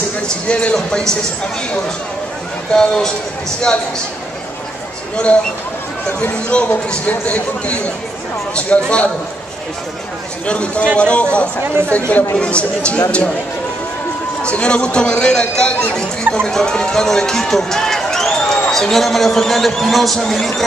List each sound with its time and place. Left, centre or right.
0.5 s speech: left
6.3 s speech: centre
10.4 s speech: left
14.4 s speech: left; by 20.6 s centre